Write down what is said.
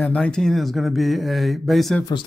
And 19 is going to be a base hit for